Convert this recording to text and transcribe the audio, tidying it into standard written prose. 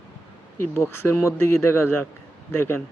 এই বক্সের মধ্যে কি দেখা যাক, দেখেন।